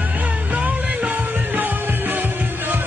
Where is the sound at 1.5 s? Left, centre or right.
Right.